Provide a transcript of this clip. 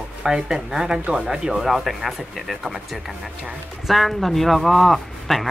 ไปแต่งหน้ากันก่อนแล้วเดี๋ยวเราแต่งหน้าเสร็จเนี่ยเดี๋ยวกลับมาเจอกันนะจ๊ะจ้านตอนนี้เราก็แต่งหน้า